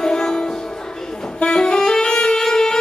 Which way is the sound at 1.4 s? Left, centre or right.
Left.